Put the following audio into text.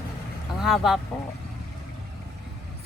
Ang haba po.